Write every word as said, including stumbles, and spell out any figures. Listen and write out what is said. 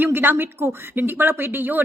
Yung ginamit ko. Hindi pala pwede yun.